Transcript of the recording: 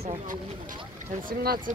17.